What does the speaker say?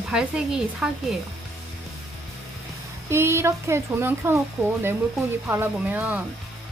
발색이 사기예요. 이렇게 조명 켜놓고 내 물고기 바라보면.